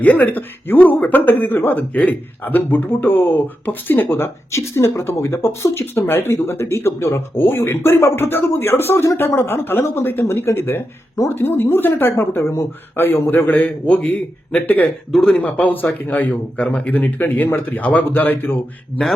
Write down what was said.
ಏನ್ ನಡೀತಾ? ಇವರು ವೆಪನ್ ತೆಗೆದಿದ್ರಲ್ವಾ, ಅದನ್ನ ಕೇಳಿ. ಅದನ್ನ ಬಿಟ್ಬಿಟ್ಟು ಪಪ್ಸ್ ತಿನ್ನಕ್ ಹೋದ, ಚಿಪ್ಸ್ ತಿನ್ನಕ್ ಪ್ರಥಮ ಹೋಗಿದ್ದ, puffs chips matter ಇದು ಅಂತ ಡಿ ಕಂಪ್ನಿಯವರು, ಓ ಇವ್ರು ಎನ್ಕ್ವೈರಿ ಮಾಡ್ಬಿಟ್ರೆ ಅದು ಒಂದು 2000 ಜನ ಟ್ಯಾಗ್ ಮಾಡೋದು. ನಾನು ತಲೆನೋವು ಬಂದೈತೆ ಅಂತ ಮನಿ ಕಂಡಿದ್ದೆ, ನೋಡ್ತೀನಿ ಒಂದು 200 ಜನ ಟ್ಯಾಗ್ ಮಾಡ್ಬಿಟ್ಟವೆ. ಅಯ್ಯೋ ಮುದೇವ್ಗಳೇ, ಹೋಗಿ ನೆಟ್ಟಿಗೆ ದುಡ್ದು ನಿಮ್ಮ ಅಪ್ಪ ಒಂದು ಸಾಕಿ. ಅಯ್ಯೋ ಕರ್ಮ, ಇದನ್ನ ಇಟ್ಕೊಂಡು ಏನ್ ಮಾಡ್ತೀರಿ? ಯಾವಾಗ ಉದ್ಧಾರ ಆಯ್ತಿರೋ? ಜ್ಞಾನ.